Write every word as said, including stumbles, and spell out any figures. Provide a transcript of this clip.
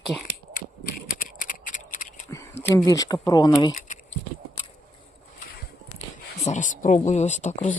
Тим більш капронові. Зараз спробую ось так роз.